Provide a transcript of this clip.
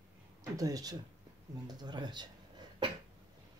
Tutaj jeszcze będę dorabiać.